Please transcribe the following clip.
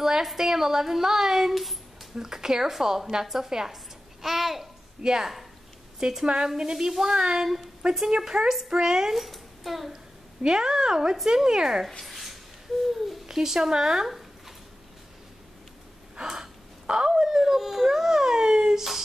Last day I'm 11 months. Careful, not so fast. Yeah. Say tomorrow I'm gonna be 1. What's in your purse, Brynn? Yeah, what's in there? Can you show Mom? Oh, a little brush.